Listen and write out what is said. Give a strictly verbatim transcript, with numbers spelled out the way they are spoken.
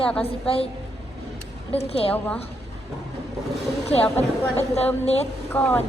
แล้วก็สิไป ดึงแขวบ่ ดึงแขวไปไปเติมเน็ตก่อน.